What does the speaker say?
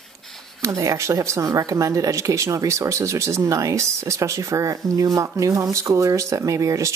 And they actually have some recommended educational resources, which is nice, especially for new homeschoolers that maybe are just